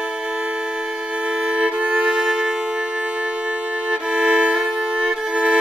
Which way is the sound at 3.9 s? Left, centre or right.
Centre.